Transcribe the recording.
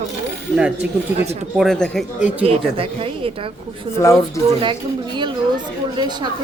না, চিকন চুড়িটা একটু পরে দেখাই, এই চুড়িটা দেখাই। এটা খুব সুন্দর rose gold, Flower design। একদম রিয়েল রোজ গোল্ডের সাথে।